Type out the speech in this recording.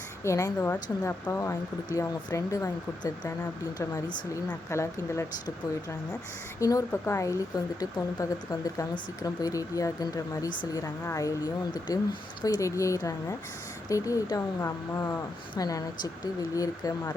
ஏன்னா இந்த வாட்ச் வந்து அப்பாவும் வாங்கி கொடுக்கலையே, அவங்க ஃப்ரெண்டு வாங்கி கொடுத்தது தானே அப்படின்ற மாதிரி சொல்லி நக்கலாக கிண்டல் அடிச்சுட்டு போயிடுறாங்க. இன்னொரு பக்கம் அயலிக்கு வந்துட்டு பொண்ணு பக்கத்துக்கு வந்திருக்காங்க, சீக்கிரம் போய் ரெடி ஆகுன்ற மாதிரி சொல்லிடுறாங்க. அயலியும் வந்துட்டு போய் ரெடி ஆகிடுறாங்க. ரெடி ஆகிட்டு அவங்க அம்மா நினச்சிக்கிட்டு வெளியே இருக்க மர.